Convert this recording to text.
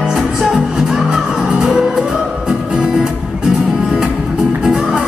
So.